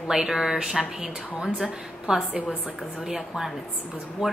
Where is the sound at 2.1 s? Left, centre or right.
Right.